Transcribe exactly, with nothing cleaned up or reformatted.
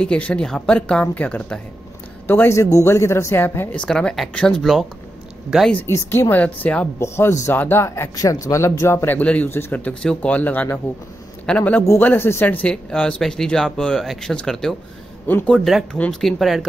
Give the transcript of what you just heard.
Application यहाँ पर काम क्या करता है। तो गाइज ये गूगल की तरफ से ऐप है, इसका नाम है actions block. Guys इसकी मदद से आप बहुत ज़्यादा एक्शंस, मतलब जो आप रेगुलर यूजेज करते हो, किसी को कॉल लगाना हो, है ना, मतलब गूगल असिस्टेंट से स्पेशली जो आप एक्शंस करते हो उनको direct home screen पर ऐड।